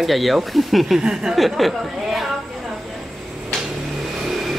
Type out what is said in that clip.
Chào dì Út.